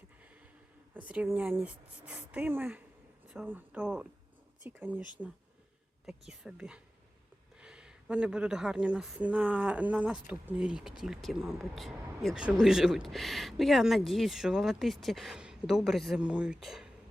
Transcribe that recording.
В зрівнянні з тими, то ці, звісно, такі собі. Вони будуть гарні на наступний рік тільки, мабуть, якщо виживуть. Ну, я надіюсь, що волотисті добре зимують.